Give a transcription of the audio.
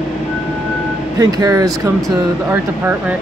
Pink hair has come to the art department.